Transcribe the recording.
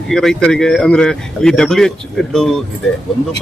ರೈತರಿಗೆ ಅಂದ್ರೆ ಈ WH ಎರಡು ಇದೆ. ಒಂದು.